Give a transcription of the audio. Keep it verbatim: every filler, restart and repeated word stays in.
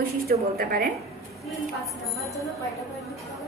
বৈশিষ্ট্য বলতে পারেন। পাঁচ নাম্বার জন্য কয়টা পয়েন্ট লিখতে হবে?